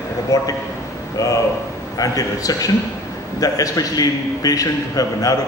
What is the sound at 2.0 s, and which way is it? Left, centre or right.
A man's voice, left.